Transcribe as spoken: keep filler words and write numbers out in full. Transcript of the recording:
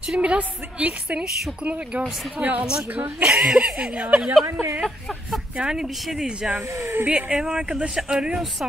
Şimdi biraz ilk senin şokunu görsün Ya Allah kahretmesin ya. Yani yani bir şey diyeceğim. Bir ev arkadaşı arıyorsan.